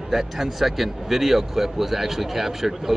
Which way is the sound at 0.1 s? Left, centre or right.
Centre.